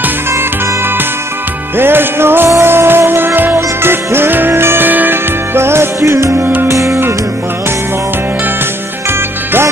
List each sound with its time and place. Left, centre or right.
1.8 s music: right
6.3 s music: right
6.7 s music: right